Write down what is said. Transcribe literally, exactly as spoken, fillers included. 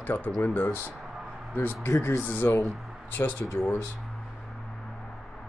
Out the windows. There's Goo Goo's old chest of drawers.